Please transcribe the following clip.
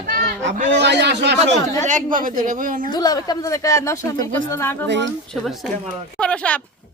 আব্বু, আই আসো আসো। একভাবে ধরে বইও না। দুলাভাই কেমন জানে নশামি কেমন জানে আগমন শুভেচ্ছা। ভরসা।